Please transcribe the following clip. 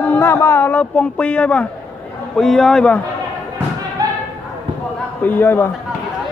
ណាស់បាទឥឡូវពង2ហើយបាទ2ហើយបាទ2ហើយបាទ។